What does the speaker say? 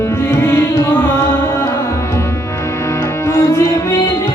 دی ماہ، تجھ بن۔